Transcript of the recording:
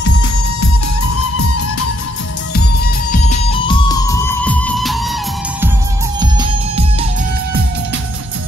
(no speech)